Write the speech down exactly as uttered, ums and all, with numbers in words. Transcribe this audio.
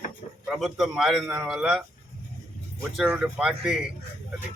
ప్రభుత్వం మారిన దానివల్ల వచ్చినటువంటి పార్టీ అది.